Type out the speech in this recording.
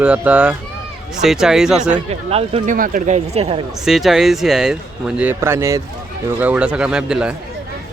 आता 46 असं. लाल तोंडी माकड काय ह्याच्यासारखं. 46 हे आहेत, म्हणजे प्राणी आहेत. हे बघा, एवढा सगळा मॅप दिला आहे.